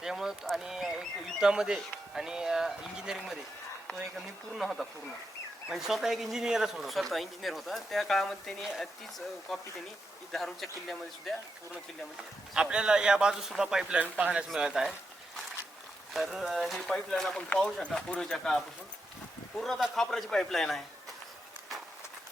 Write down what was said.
त्यामुळं आणि एक युद्धामध्ये आणि इंजिनिअरिंगमध्ये तो एक निपूर्ण होता पूर्ण. म्हणजे स्वतः एक इंजिनियरच होता. स्वतः इंजिनियर होता. त्या काळामध्ये त्यांनी तीच कॉपी त्यांनी धारूरच्या किल्ल्यामध्ये सुद्धा पूर्ण किल्ल्यामध्ये. आपल्याला या बाजू सुद्धा पाईपलाईन पाहण्यास मिळत आहे. तर हे पाईपलाईन आपण पाहू शकता, पूर्वीच्या काळापासून पूर्णतः खापराची पाईपलाईन आहे.